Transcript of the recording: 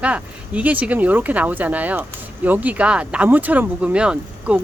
이게 지금 이렇게 나오잖아요. 여기가 나무처럼 묵으면 꼭.